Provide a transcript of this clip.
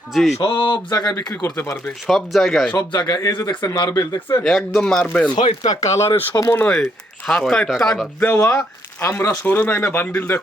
সব জায়গায় বিক্রি করতে পারবে। সব জায়গায়। সব জায়গায়। এই যে দেখছেন মার্বেল, দেখছেন? একদম মার্বেল। ছয়টা কালারের সমন্বয়ে হাতায় টাক দেওয়া। আমরা শোরুমে এনে বান্ডিল।